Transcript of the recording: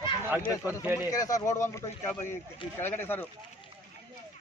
ಆಗಬೇಕು ಅಂತ ಹೇಳಿ. ಸರ್, ರೋಡ್ ಬಂದ್ಬಿಟ್ಟು ಈ ಕೆಳಗಡೆ ಸರ್.